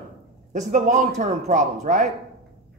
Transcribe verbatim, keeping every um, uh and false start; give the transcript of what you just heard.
This is the long-term problems, right?